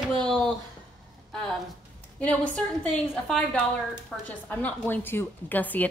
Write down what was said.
Will, you know, with certain things, a $5 purchase, I'm not going to gussy it